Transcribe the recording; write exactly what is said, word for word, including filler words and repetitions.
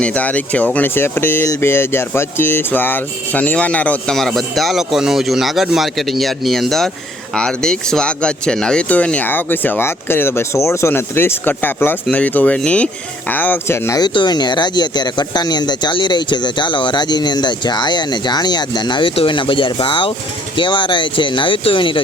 ની તારીખ છે ઓગણીસ એપ્રિલ બે હજાર પચીસ, વાર શનિવારના રોજ તમારા બધા લોકોનું જુનાગઢ માર્કેટિંગ યાર્ડની અંદર હાર્દિક સ્વાગત છે. નવી તુવેરની આવક વિશે વાત કરીએ તો ભાઈ, સોળસો ને ત્રીસ કટ્ટા પ્લસ નવી તુવેરની આવક છે. નવી તુવેરની હરાજી અત્યારે કટ્ટાની અંદર ચાલી રહી છે, તો ચાલો હરાજીની અંદર જાય અને જાણીએ આજના નવી તુવેરના બજાર ભાવ કેવા રહે છે. નવી તુવેરની તો.